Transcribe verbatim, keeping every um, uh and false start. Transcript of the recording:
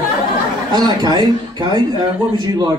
Hello, Kay. Kay, uh, what would you like?